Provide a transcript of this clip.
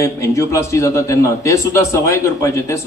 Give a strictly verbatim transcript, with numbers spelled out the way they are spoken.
Angioplasty जाता तेन्ना ते सुद्दां सवाय करपाचे ते.